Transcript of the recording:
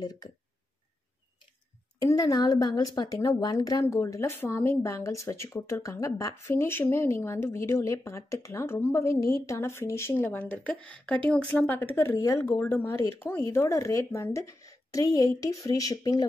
இருக்குது. இந்த 4 பேங்கிள்ஸ் பார்த்தீங்கன்னா 1 கிராம் கோல்டில் ஃபார்மிங் பேங்கிள்ஸ் வச்சு கொடுத்துருக்காங்க. பேக் ஃபினிஷுமே நீங்கள் வந்து வீடியோலேயே பார்த்துக்கலாம். ரொம்பவே நீட்டான ஃபினிஷிங்கில் வந்திருக்கு. கட்டிங் ஒர்க்ஸ்லாம் பார்க்கறதுக்கு ரியல் கோல்டு மாதிரி இருக்கும். இதோட ரேட் வந்து 380 ஃப்ரீ ஷிப்பிங்கில்.